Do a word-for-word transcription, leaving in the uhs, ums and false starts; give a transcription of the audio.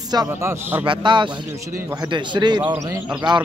أربعطاش أربعطاش واحد وعشرين واحد وعشرين أربعة وأربعين. أربعة.